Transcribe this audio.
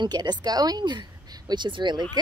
And get us going, which is really good.